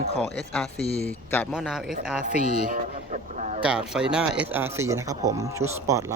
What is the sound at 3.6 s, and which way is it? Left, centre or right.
Speech, centre.